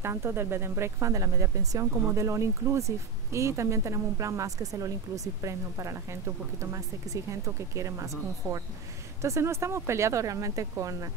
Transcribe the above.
Tanto del bed and breakfast, de la media pensión, como del all inclusive. Y también tenemos un plan más que es el all inclusive premium para la gente un poquito más exigente o que quiere más confort. Entonces no estamos peleados realmente con